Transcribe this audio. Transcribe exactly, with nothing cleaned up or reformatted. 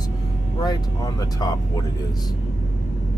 Right on the top what it is.